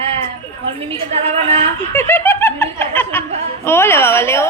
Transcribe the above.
মিমিকে দাঁড়াবা না। ওলে বাবা লে।